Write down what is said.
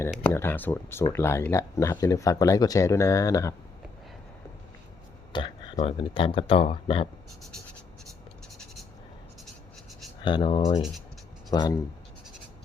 แนวทางสูตรไหลแล้วนะครับอย่าลืมฝากกดไลค์กดแชร์ด้วยนะครับ หน่อยวันนี้ตามกันต่อนะครับ ฮานอย วัน